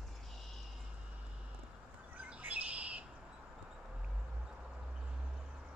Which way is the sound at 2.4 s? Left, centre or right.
Right.